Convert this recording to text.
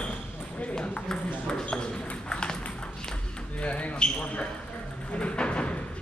Yeah, hang on.